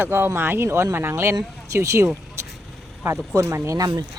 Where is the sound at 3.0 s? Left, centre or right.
Right.